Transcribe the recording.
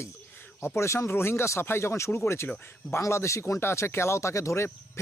Operation Rohingya সাফাই যখন শুরু করেছিল, বাংলাদেশি কোনটা আছে কেলাও তাকে ধরে।